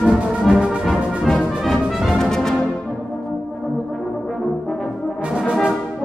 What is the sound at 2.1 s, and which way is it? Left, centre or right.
Music, centre.